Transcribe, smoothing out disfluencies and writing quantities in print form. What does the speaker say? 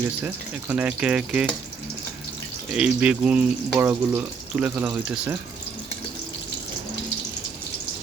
গেছে। এখন একে একে এই বেগুন বড়াগুলো তুলে ফেলা হইতেছে।